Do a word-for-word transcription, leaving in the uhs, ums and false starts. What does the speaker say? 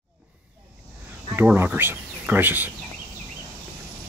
The door knockers. Gracious.